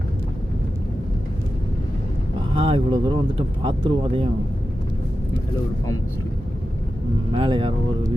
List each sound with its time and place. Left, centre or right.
2.6 s speech: right
7.3 s speech: right